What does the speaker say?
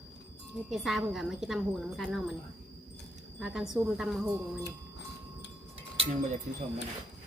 นี่เกซ่าเพิ่งกลับมากินตำหูน้ำกันเนาะมัน พากันซุ่มตำมะฮุงมันนี่ ยังบ่อยากกินชมมันนะ